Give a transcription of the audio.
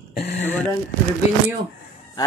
Walang revenue.